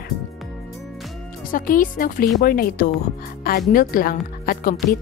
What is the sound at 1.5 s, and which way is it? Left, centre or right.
Speech, left.